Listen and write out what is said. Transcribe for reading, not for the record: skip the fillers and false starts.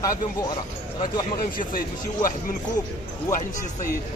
فيهم بؤرة، راه واحد ما غيمشي يصيد، ماشي واحد منكوب وواحد يمشي يصيد.